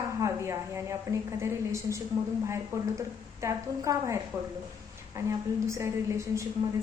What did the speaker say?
हवी आहे आणि आपण एखाद्या रिलेशनशिपमधून बाहेर पडलो तर त्यातून का बाहेर पडलो आणि आपल्याला दुसऱ्या रिलेशनशिपमध्ये.